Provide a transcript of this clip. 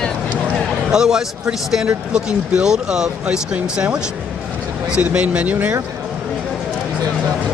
Otherwise, pretty standard looking build of Ice Cream Sandwich. See the main menu in here.